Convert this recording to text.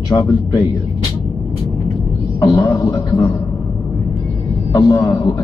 Travel prayer. Allahu Akbar. Allahu.